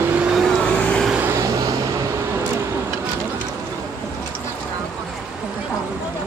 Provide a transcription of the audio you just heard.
(no speech)